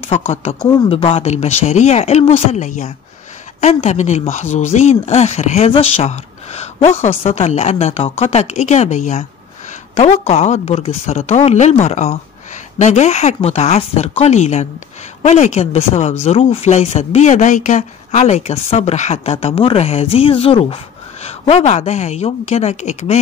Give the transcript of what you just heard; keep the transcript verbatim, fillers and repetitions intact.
فقد تقوم ببعض المشاريع المسلية. أنت من المحظوظين آخر هذا الشهر، وخاصة لأن طاقتك إيجابية. توقعات برج السرطان للمرأة: نجاحك متعثر قليلا، ولكن بسبب ظروف ليست بيديك عليك الصبر حتى تمر هذه الظروف، وبعدها يمكنك إكمال.